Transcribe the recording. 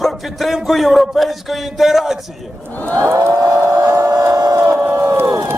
Про підтримку європейської інтеграції.